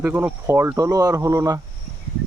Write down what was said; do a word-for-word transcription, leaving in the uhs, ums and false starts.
কোনো ফল টলও আর হলো না।